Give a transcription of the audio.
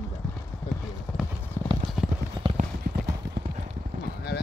Tökéletes. Na, erre.